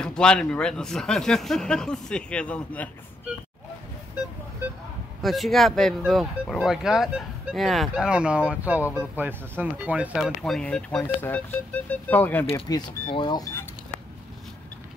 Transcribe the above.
Blinded me right in the sun. See you guys on the next. What you got, baby boo? What do I got? Yeah. I don't know. It's all over the place. It's in the 27, 28, 26. It's probably going to be a piece of foil.